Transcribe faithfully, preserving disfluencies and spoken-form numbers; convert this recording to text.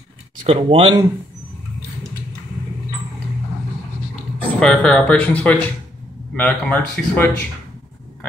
Let's go to one. Firefighter operation switch, medical emergency switch.